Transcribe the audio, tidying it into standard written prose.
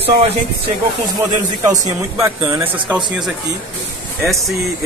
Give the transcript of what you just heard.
Pessoal, a gente chegou com os modelos de calcinha muito bacana. Essas calcinhas aqui, esse